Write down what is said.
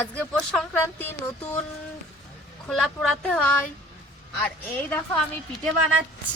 আজকে পৌষ সংক্রান্তি, নতুন খোলা পোড়াতে হয়। আর এই দেখো আমি পিঠে বানাচ্ছি।